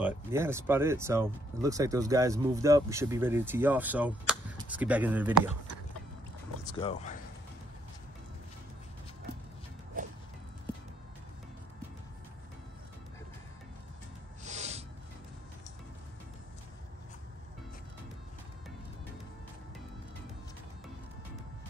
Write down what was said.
But yeah, that's about it. So it looks like those guys moved up. We should be ready to tee off. So let's get back into the video. Let's go.